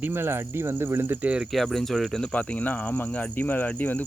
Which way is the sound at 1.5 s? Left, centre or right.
Centre.